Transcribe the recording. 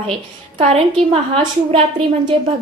आहे, कारण की महाशिवरात्री म्हणजे.